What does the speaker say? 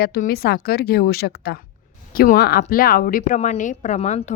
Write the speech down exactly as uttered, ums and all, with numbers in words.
तुम्ही साखर घेऊ शकता किंवा आपल्या आवडीप्रमाणे प्रमाण.